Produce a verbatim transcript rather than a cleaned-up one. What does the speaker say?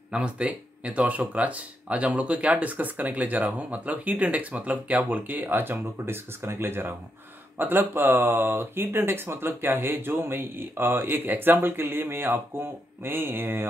नमस्ते, मैं तो अशोक राज। आज हम लोग को क्या डिस्कस करने के लिए जा रहा हूँ, मतलब हीट इंडेक्स मतलब क्या बोल के आज हम लोग को डिस्कस करने के लिए जा रहा हूँ। मतलब हीट इंडेक्स मतलब क्या है, जो मैं आ, एक एग्जांपल के लिए मैं आपको मैं।